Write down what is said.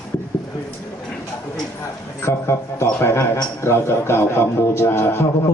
ครับต่อไปนะเราจะกล่าวคำบูชาพระพุทธ